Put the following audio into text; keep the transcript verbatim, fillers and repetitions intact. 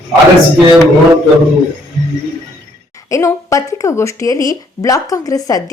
R S ಗೆ ಮೂವತ್ತೊಂದು. ಇನ್ನು ಪತ್ರಿಕಾಗೋಷ್ಠಿಯಲ್ಲಿ ಬ್ಲಾಕ್ ಕಾಂಗ್ರೆಸ್.